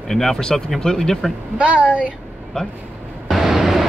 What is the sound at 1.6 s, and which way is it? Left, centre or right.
Speech, right.